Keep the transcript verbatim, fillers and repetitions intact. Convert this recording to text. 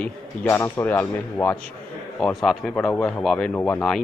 ग्यारह सौ रियाल में वॉच और साथ में पड़ा हुआ है Huawei Nova nine.